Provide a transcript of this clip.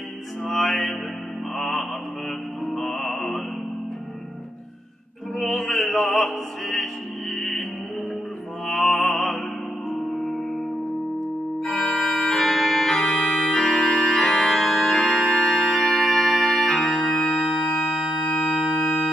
Seinen Armen halten, drum lass ich ihn nur walten.